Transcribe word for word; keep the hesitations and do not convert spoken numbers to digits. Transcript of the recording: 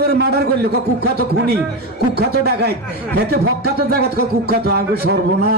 Murder করলে কয় কুখ্যাত খুনি, কুখ্যাত ডাকাত, হেতে ফখ্যাত জায়গাত কয় কুখ্যাত, আগে সর্বনাশ।